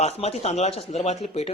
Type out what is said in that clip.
बासमती तांदळाच्या संदर्भातील पेटंट.